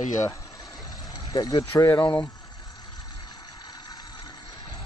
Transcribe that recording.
They got good tread on them.